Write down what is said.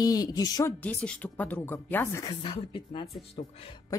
И еще 10 штук подругам. Я заказала 15 штук.